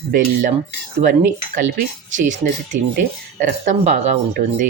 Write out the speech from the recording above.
బెల్లం ఇవన్నీ కలిపి చేసినది తింటే రక్తం బాగా ఉంటుంది.